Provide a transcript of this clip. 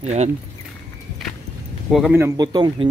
Ayan. Kuha kami ng butong.